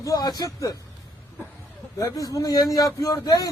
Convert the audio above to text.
Açıktır. Ve biz bunu yeni yapıyor değil.